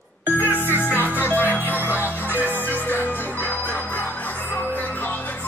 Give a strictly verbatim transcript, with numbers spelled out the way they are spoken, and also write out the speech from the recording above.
This is not the regular. This is that boom bap bap bap. Something call it.